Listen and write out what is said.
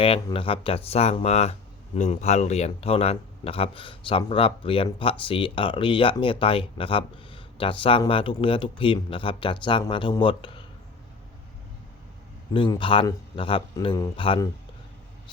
งนะครับจัดสร้างมา 1,000 เหรียญเท่านั้นนะครับสำหรับเหรียญพระศรีอริยเมตไตรนะครับ จัดสร้างมาทุกเนื้อทุกพิมพ์นะครับ จัดสร้างมาทั้งหมด 1,000 นะครับ 1,000